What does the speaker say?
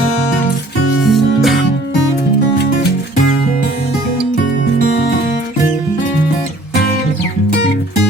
(no speech)